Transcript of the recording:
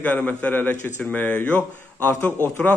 Qənimətlər ələ keçirməyə yox, artıq oturaq.